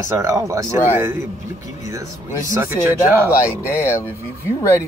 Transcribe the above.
I was like, right. You suck at your job. I was like, damn, if you ready.